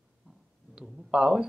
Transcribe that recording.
Turbo Power.